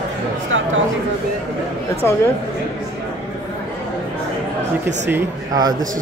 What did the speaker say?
Stop talking for a bit. It's all good. You can see this is.